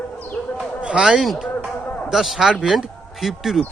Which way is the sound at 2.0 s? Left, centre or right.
Centre.